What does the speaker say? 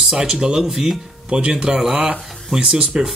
Site da Lanvi, pode entrar lá, conhecer os perfumes.